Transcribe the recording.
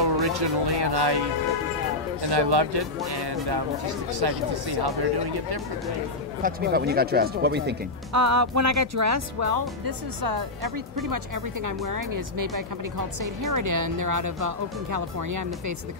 Originally, and I loved it, and I'm just excited to see how they're doing it differently. Talk to me about when you got dressed. What were you thinking? When I got dressed, well, this is pretty much everything I'm wearing is made by a company called St. Harridan. They're out of Oakland, California. I'm the face of the